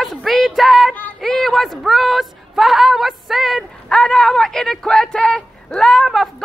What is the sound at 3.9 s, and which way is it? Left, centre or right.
Speech, centre.